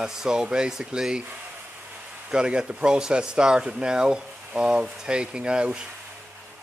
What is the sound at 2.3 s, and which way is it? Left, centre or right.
Speech, centre.